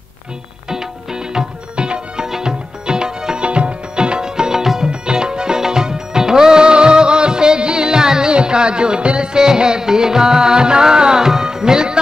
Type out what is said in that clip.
हो से जिलानी का जो दिल से है दीवाना मिलता।